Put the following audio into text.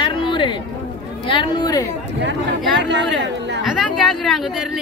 200 200 200 அதான் கேக்குறாங்க, தெரியல.